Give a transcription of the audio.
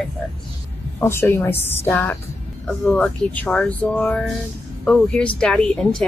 I'll show you my stack of the Lucky Charizard. Oh, here's Daddy Entei.